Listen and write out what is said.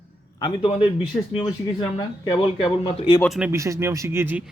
আমি তোমাদের বিশেষ নিয়মে শিখিয়েছিলাম না, কেবলমাত্র এ বচনে বিশেষ নিয়ম শিখিয়েছি।